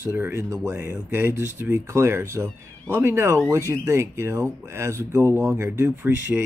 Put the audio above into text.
that are in the way, okay? Just to be clear. So let me know what you think, you know, as we go along here. I do appreciate